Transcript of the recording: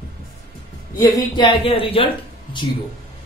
ये भी क्या आ गया रिजल्ट 0।